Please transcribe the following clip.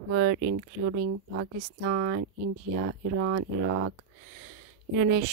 World, including Pakistan, India, Iran, Iraq, Indonesia.